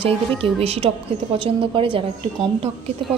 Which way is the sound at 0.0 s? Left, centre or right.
Right.